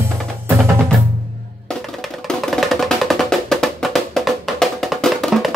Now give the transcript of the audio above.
(no speech)